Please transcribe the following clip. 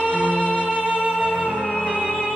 (no speech)